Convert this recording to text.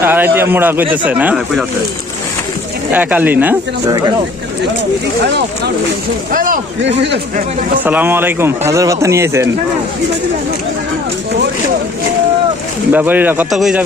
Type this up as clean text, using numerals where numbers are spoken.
2.5 মোড়া কইতেছে না? একালি না? আসসালামু আলাইকুম। হাজার পাতা নিয়েছেন ব্যাপারীরা কত কই যাবে?